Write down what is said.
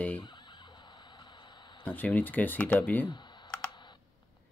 Actually, we need to go CW.